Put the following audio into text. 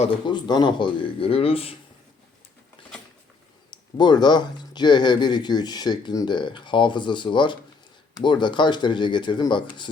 9 Danaho'yu görüyoruz. Burada CH123 şeklinde hafızası var. Burada kaç derece getirdim? Bak.